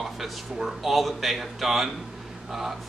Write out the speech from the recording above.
Office for all that they have done.